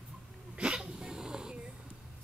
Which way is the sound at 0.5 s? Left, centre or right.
Right.